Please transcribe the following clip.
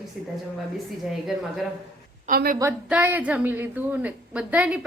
સીધા જમવા બેસી જાય ગરમા ગરમ. અમે બધાએ જમી લીધું ને બધાની.